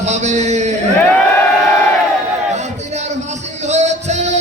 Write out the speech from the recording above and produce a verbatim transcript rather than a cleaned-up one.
হবে। হাসিনার ফাঁসি হয়েছে।